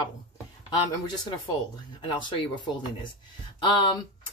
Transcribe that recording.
And we're just going to fold, and I'll show you what folding is.